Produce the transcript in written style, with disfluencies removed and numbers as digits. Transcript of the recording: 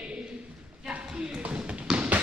Ja.